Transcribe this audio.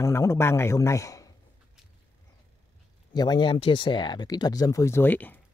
Nắng nóng được 3 ngày hôm nay. Nhiều anh em chia sẻ về kỹ thuật giâm phôi duối.